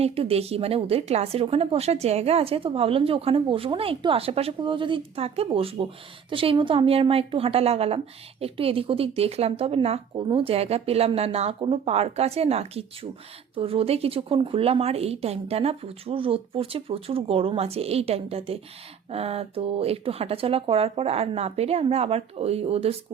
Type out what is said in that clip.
একটু দেখি, মানে ওদের ক্লাসের ওখানে বসার জায়গা আছে, তো ভাবলাম যে ওখানে বসবো না, একটু আশেপাশে কোথাও যদি থাকে বসবো। তো সেই মতো আমি আর মা একটু হাঁটা লাগালাম, একটু এদিক ওদিক দেখলাম, তবে না কোনো জায়গা পেলাম না, না কোনো পার্ক আছে না কিচ্ছু। তো রোদে কিছুক্ষণ ঘুরলাম, আর এই টাইমটা না প্রচুর রোদ পড়ছে, প্রচুর গরম আছে এই টাইমটাতে। তো একটু হাঁটাচলা করার পর আর না পেরে আমরা আবার ওই ওদের স্কুল।